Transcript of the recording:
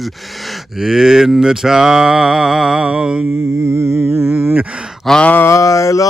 In the town. I love.